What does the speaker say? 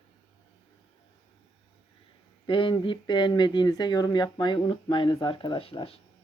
Beğenip beğenmediğinize yorum yapmayı unutmayınız arkadaşlar.